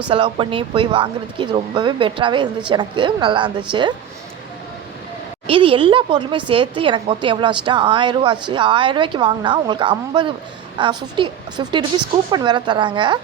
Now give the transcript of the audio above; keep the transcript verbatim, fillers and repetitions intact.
செலவு பண்ணி போய் வாங்குறதுக்கு இது ரொம்பவே பெட்டராகவே இருந்துச்சு. எனக்கு நல்லா இருந்துச்சு. இது எல்லா பொருளுமே சேர்த்து எனக்கு மொத்தம் எவ்வளோ ஆச்சுன்னா ஆயிரரூவா ஆச்சு. ஆயிரரூவாய்க்கு வாங்கினா உங்களுக்கு ஐம்பது fifty fifty rupees coupon வேறு தராங்க.